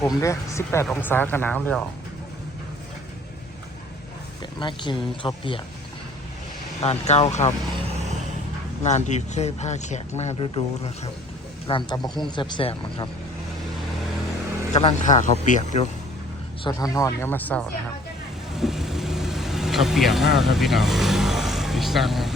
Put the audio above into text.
ผมเด้18 องศาก็หนาวแล้ว มากินข้าวเปียก ร้านเก่าครับ ร้านที่เคยพาแขกมาดูๆนะครับ ร้านตำบักหุ่งแซ่บๆนะครับ กำลังถ่าข้าวเปียกอยู่ สดร้อนๆเนี่ยมาเช้านะครับ ข้าวเปียกมากครับพี่น้อง ที่สั่ง